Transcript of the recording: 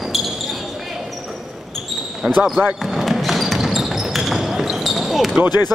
Hands up, Zach. Go, Jason.